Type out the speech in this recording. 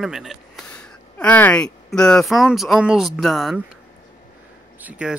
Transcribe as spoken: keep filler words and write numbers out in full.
In a minute. Alright, the phone's almost done. So you guys